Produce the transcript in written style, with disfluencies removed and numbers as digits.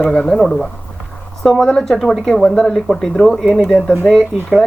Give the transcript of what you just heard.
ನೋಡುವ. ಸೊ ಮೊದಲ ಚಟುವಟಿಕೆ ಒಂದರಲ್ಲಿ ಕೊಟ್ಟಿದ್ರು. ಏನಿದೆ ಅಂತಂದ್ರೆ, ಈ ಕೆಳ.